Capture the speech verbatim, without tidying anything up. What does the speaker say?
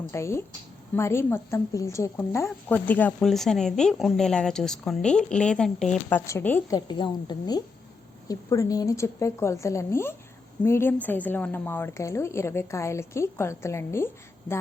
ఉంటాయి. మరీ మొత్తం పీల్చేయకుండా కొద్దిగా పులుసు అనేది ఉండేలాగా చూసుకోండి, లేదంటే పచ్చడి గట్టిగా ఉంటుంది. ఇప్పుడు నేను చెప్పే కొలతలన్నీ మీడియం సైజులో ఉన్న మామిడికాయలు ఇరవై కాయలకి కొలతలండి.